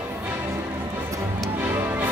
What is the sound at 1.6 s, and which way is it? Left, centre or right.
Music, right.